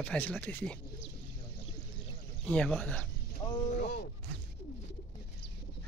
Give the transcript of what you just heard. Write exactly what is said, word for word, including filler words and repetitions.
फैसला थी ये बात।